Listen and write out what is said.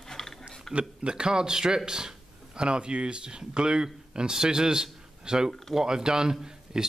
The card strips, and I've used glue and scissors. So what I've done is